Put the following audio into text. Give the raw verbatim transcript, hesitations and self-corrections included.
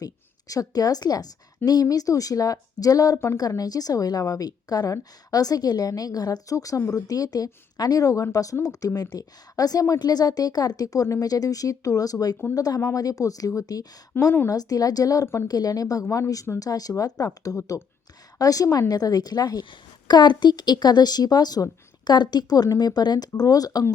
शक्य असल्यास नेहमीच तुळशीला जल अर्पण करण्याची सवय लावावी, कारण असे केल्याने घरात सुख समृद्धी येते आणि रोगांपासून मुक्ती मिळते. असे म्हटले जाते, कार्तिक पौर्णिमेच्या दिवशी तुळस वैकुंठ धामामध्ये पोचली होती, म्हणूनच तिला जल अर्पण केल्याने भगवान विष्णूंचा आशीर्वाद प्राप्त होतो, अशी मान्यता देखील आहे. कार्तिक एकादशीपासून कार्तिक पौर्णिमेपर्यंत रोज अंघोळ.